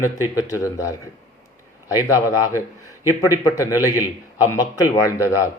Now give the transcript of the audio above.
பெற்றிருந்தார்கள். ஐந்தாவதாக, இப்படிப்பட்ட நிலையில் அம்மக்கள் வாழ்ந்ததால்.